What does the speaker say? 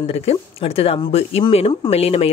வந்திருக்கு. அடுத்தது அம்பு, இம் எனும் மெல்லின.